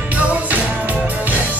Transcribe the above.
Goes down.